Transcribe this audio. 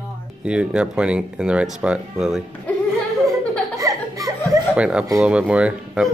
You're not pointing in the right spot, Lily. Point up a little bit more. Up.